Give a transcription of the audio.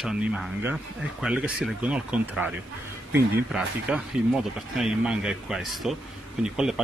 Hanno i manga e quelle che si leggono al contrario. Quindi in pratica il modo per tenere il manga è questo, quindi con le pagine.